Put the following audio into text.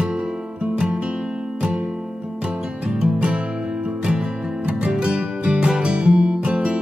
(no speech)